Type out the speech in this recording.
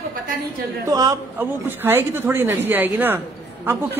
पता नहीं चल रहा। तो आप अब वो कुछ खाएगी तो थोड़ी एनर्जी आएगी ना आपको।